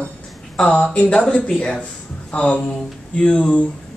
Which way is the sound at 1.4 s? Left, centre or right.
Centre.